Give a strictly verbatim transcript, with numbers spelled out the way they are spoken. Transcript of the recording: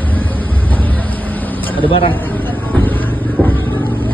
Ada barang.